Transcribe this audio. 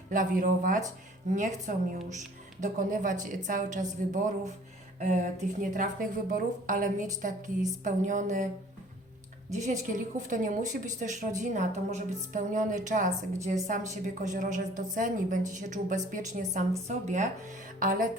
Lawirować, nie chcą już dokonywać cały czas wyborów, tych nietrafnych wyborów, ale mieć taki spełniony. 10 kielichów to nie musi być też rodzina, to może być spełniony czas, gdzie sam siebie koziorożec doceni, będzie się czuł bezpiecznie sam w sobie, ale